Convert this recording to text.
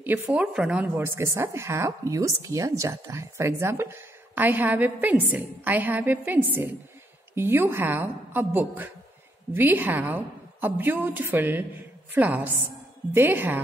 ये 4 pronoun words के साथ have use किया जाता है। For example, I have a pencil, I have a pencil. You have a book. We have a beautiful flowers. They have.